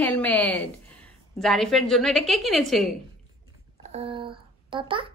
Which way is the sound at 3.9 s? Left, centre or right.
Centre.